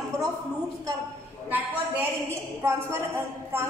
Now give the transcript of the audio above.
Number of loops that were there in the transverse.